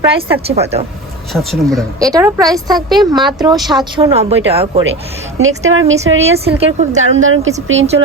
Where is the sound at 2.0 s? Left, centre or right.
Centre.